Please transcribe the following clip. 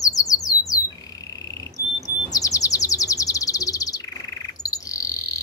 (no speech)